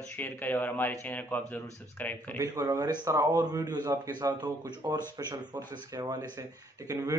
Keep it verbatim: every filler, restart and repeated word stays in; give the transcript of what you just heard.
Share करें और हमारे चैनल को आप ज़रूर सब्सक्राइब करें। बिल्कुल, अगर इस तरह और वीडियोस आपके साथ हो कुछ और स्पेशल फोर्सेस के हवाले से, लेकिन।